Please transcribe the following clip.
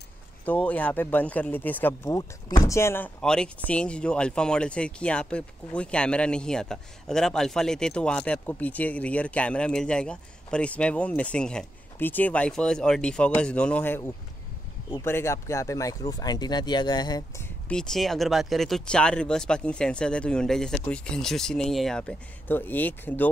तो यहाँ पे बंद कर लेते हैं इसका बूट। पीछे है ना, और एक चेंज जो अल्फ़ा मॉडल से कि यहाँ पे आपको कोई कैमरा नहीं आता। अगर आप अल्फ़ा लेते हैं तो वहाँ पे आपको पीछे रियर कैमरा मिल जाएगा, पर इसमें वो मिसिंग है। पीछे वाइफर्स और डिफॉगर्स दोनों है। ऊपर एक आपके यहाँ पे माइक्रोवेव एंटीना दिया गया है। पीछे अगर बात करें तो 4 reverse parking sensor है, तो Hyundai जैसा कोई कंजूसी नहीं है यहाँ पे। तो 1 2।